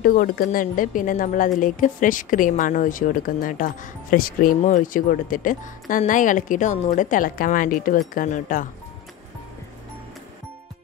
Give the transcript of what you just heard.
ഇട്ട് കൊടുക്കുന്നുണ്ട്. പിന്നെ നമ്മളതിലേക്ക് ഫ്രഷ് ക്രീമാണ് ഒഴിച്ച് കൊടുക്കുന്നത് കേട്ടോ. ഫ്രഷ് ക്രീം ഒഴിച്ച് കൊടുത്തിട്ട് നന്നായി ഇളക്കിയിട്ട് ഒന്നുകൂടെ തിളക്കാൻ വേണ്ടിയിട്ട് വെക്കുകയാണ് കേട്ടോ.